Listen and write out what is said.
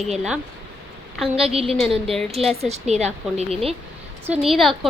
ತೆಗೆಯಲ್ಲ. ಹಾಗಾಗಿ ಇಲ್ಲಿ ನಾನೊಂದು 2 ಗ್ಲಾಸಷ್ಟು ನೀರು ಹಾಕ್ಕೊಂಡಿದ್ದೀನಿ. ಸೊ ನೀರು ಹಾಕ್ಕೊಂಡು.